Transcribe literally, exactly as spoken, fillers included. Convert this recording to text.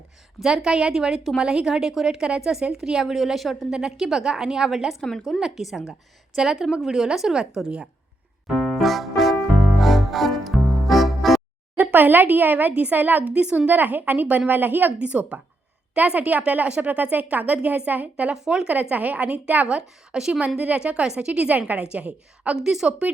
जर का या दिवाळीत तुम्हालाही घर डेकोरेट करायचं असेल तर या व्हिडिओला शेवटपर्यंत नक्की बघा आणि आवडल्यास कमेंट करून नक्की सांगा. चला तर मग व्हिडिओला सुरुवात करूया. तर पहिला D I Y दिसायला अगदी सुंदर आहे आणि बनवायलाही अगदी सोपा. त्यासाठी आपल्याला अशा प्रकारचा एक कागद घ्यायचा आहे, त्याला फोल्ड करायचा आहे आणि त्यावर अशी मंदिराच्या कळसाची डिझाईन काढायची आहे. अगदी सोपी.